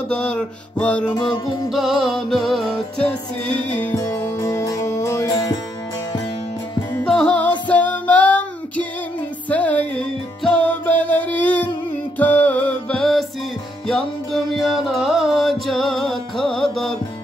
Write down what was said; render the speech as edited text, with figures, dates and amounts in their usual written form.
Kadar var mı bundan ötesi oy. Daha sevmem kimseyi, tövbelerin tövbesi. Yandım yanacak kadar.